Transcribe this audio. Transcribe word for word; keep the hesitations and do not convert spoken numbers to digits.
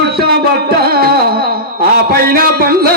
బట్ట ఆ పైన పండ్ల.